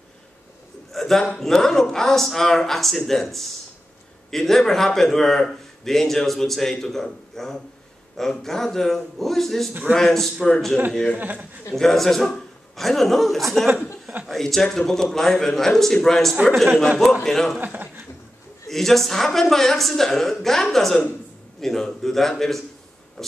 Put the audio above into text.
That none of us are accidents. It never happened where the angels would say to God, God, who is this Brian Spurgeon here? And God says, oh, I don't know. It's not. I checked the book of life and I don't see Brian Spurgeon in my book, you know. It just happened by accident. God doesn't do that. Maybe I'm